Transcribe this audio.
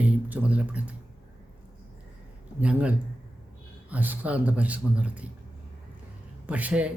ചുമതലപ്പെടുത്തി. ഞങ്ങൾ അശ്രാന്ത പരിശ്രമം നടത്തി. പക്ഷേ.